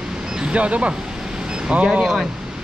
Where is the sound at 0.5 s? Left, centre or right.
Right.